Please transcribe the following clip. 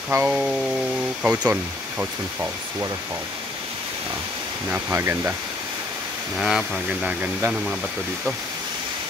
Cauchon Falls, waterfall. Napakaganda. Napakaganda-ganda ng mga bato dito.